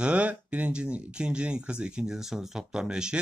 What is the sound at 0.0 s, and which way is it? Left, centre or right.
Speech, right.